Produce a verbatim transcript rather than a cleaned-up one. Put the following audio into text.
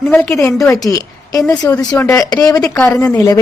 നിങ്ങൾക്കിത് എന്തു പറ്റി എന്ന് ചോദിച്ചുകൊണ്ട് രേവതി കരഞ്ഞു നിലവിളിച്ചു.